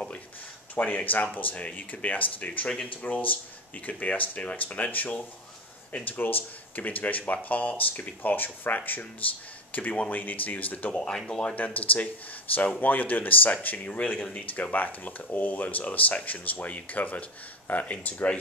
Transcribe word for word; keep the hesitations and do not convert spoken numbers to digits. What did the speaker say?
Probably twenty examples here. You could be asked to do trig integrals, you could be asked to do exponential integrals, could be integration by parts, could be partial fractions, could be one where you need to use the double angle identity. So while you're doing this section, you're really gonna need to go back and look at all those other sections where you covered uh, integration.